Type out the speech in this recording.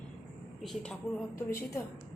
বেশি ঠাকুর ভক্ত বেশি তো।